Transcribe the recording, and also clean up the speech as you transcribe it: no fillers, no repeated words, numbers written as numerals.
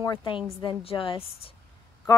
More things than just